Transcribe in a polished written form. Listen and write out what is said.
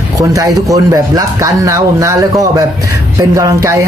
คนไทยทุกคนแบบรักกันนะผมนะ แล้วก็แบบเป็นกำลังใจ